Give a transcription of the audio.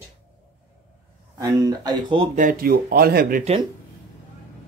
And I hope that you all have written.